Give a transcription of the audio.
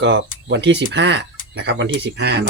ก็วันที่ 15 นะครับ วันที่ 15